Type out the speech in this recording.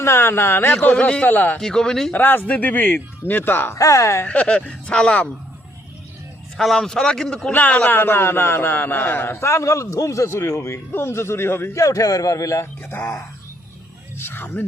না না না, এত সস্তালা। কি কবিনি? রাজনীতিবিদ। নেতা। হ্যাঁ। সালাম সালাম ছাড়া কিন্তু কোন শালা না না না কথা বলবে তখন। না না না না, চান গল ধুমসে চুরি হবি। ধুমসে চুরি হবে। কেউ ঠেবার পারবি না। গেদা, সামনে।